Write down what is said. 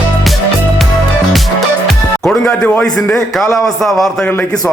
കൊടുങ്കാറ്റ് വോയിസിന്റെ കാലാവസ്ഥാ വാർത്തകളിലേക്ക്.